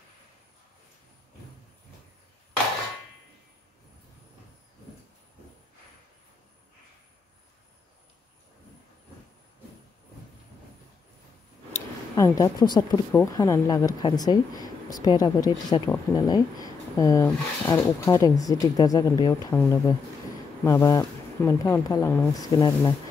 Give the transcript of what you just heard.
आं दा प्रसादफोरखौ हानानै लाग्रोखानोसै, बिफाया दाबो रेडि जाथ'वाखै नालाय। आरो अखा हादों, जि दिगदार जागोन बेयाव थांनोबो, माबा मोनफा मोनफा लांनांसिगोन आरोना।